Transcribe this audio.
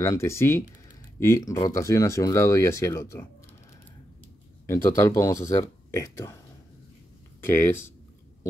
Adelante sí, y rotación hacia un lado y hacia el otro. En total podemos hacer esto, que es.